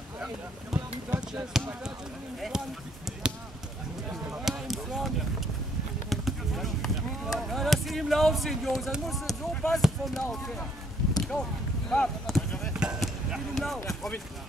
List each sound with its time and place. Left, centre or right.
0.7 s a sound: right
2.5 s speech: centre
3.1 s basketball bounce: centre
4.5 s speech: centre
9.5 s speech: centre
9.8 s speech: centre
11.1 s a sound: centre
13.0 s speech: centre